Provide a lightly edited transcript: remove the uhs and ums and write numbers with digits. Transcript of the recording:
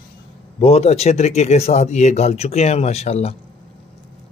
बहुत अच्छे तरीके के साथ ये गल चुके हैं माशाल्लाह।